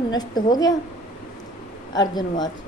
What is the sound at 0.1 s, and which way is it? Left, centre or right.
Mantra, centre.